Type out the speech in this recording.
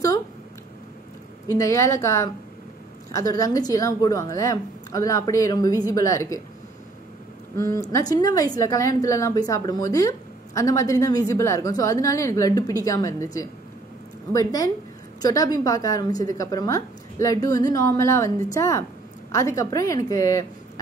So இந்த ஏலக்காய் அதோட தங்கச்சியெல்லாம் போடுவாங்கள்ல, அதெல்லாம் அப்படியே ரொம்ப விசிபிளாக இருக்குது. நான் சின்ன வயசில் கல்யாணத்துலலாம் போய் சாப்பிடும்போது அந்த மாதிரி தான் விசிபிளாக இருக்கும். ஸோ அதனால எனக்கு லட்டு பிடிக்காமல் இருந்துச்சு. But then Chhota Bheem பார்க்க ஆரம்பிச்சதுக்கப்புறமா லட்டு வந்து நார்மலாக வந்துச்சா. அதுக்கப்புறம் எனக்கு